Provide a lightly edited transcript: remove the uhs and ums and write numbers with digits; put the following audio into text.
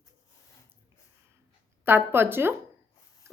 তাৎপর্য।